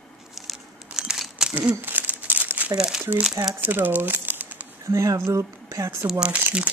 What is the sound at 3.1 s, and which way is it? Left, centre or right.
Speech, right.